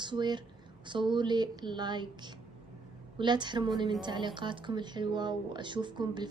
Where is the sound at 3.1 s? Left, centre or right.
Centre.